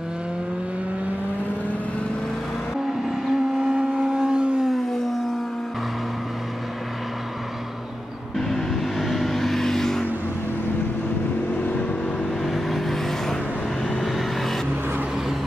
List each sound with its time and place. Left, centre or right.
3.3 s vehicle: centre
8.4 s vehicle: centre
12.4 s vehicle: centre